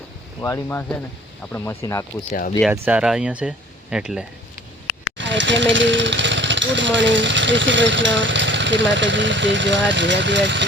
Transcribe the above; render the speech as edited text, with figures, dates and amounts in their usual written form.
વાડીમાં છે ને આપણે મશીન હાંકવું છે. આ બે ચારા અહીંયા છે એટલે. હાય family, good morning, જય શ્રી કૃષ્ણ, જય માતાજી, જય જોહાર, જય આદિવાસી.